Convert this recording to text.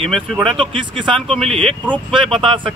MSP बढ़ा तो किस किसान को मिली, एक प्रूफ पे बता सकते।